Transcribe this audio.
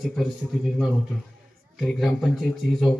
परिस्थिती निर्माण होते, तरी ग्रामपंचायतची ही जबाबदारी.